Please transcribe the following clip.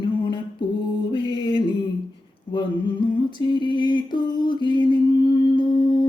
പൊന്നോണപ്പൂവേ നീ വന്നു ചിരി തൂകി നിന്നു.